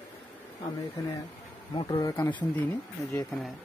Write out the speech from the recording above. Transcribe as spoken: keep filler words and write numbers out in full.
আমি এখানে মোটরের কানেকশন দিইনি, এই যে এখানে।